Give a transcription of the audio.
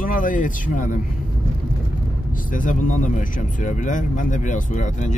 Buna da yetişmədim. İstəsə bundan da möhkəm sürə bilər. Mən də biraz sürətlə.